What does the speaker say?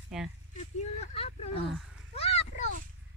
Yeah. Io lo apro. Ah. Lo apro.